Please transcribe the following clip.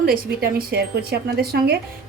রেসিপিটা আমি শেয়ার করছি আপনাদের সঙ্গে।